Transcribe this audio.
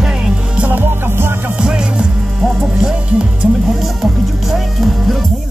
Till I walk a flock of flames. Off a planking. Tell me what in the fuck are you thinking? Little